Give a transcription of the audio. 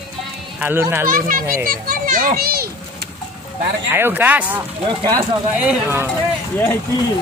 Alun-alun kae. Yo. Ayo gas. Yo gas pokoke. Ya iki.